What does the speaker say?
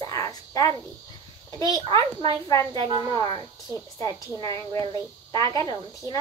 Asked Dandy. They aren't my friends anymore, said Tina angrily. Back at home, Tina